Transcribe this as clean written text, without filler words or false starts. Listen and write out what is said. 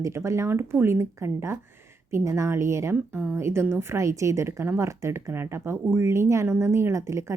വല്ലാണ്ട് പുളി നിൽക്കണ്ട. പിന്നെ നാളികേരം ഇതൊന്ന് ഫ്രൈ ചെയ്തെടുക്കണം, വറുത്തെടുക്കണം കേട്ടോ. അപ്പോൾ ഉള്ളി ഞാനൊന്ന് നീളത്തിൽ.